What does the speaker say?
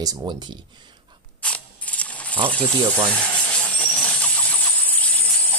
什么问题。好，这第二关。